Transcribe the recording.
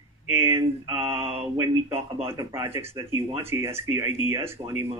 And when we talk about the projects that he wants, he has clear ideas kung ano yung mga